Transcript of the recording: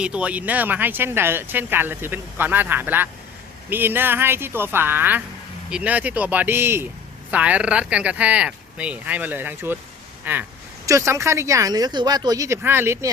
มีตัว inner มาให้เช่นเดิมเช่นกันเลยถือเป็นอุปกรณ์มาตรฐานไปแล้ว มี inner ให้ที่ตัวฝา inner ที่ตัว body สายรัดกันกระแทก นี่ให้มาเลยทั้งชุด อ่ะ จุดสำคัญอีกอย่างหนึ่งก็คือว่าตัว 25 ลิตรเนี่ย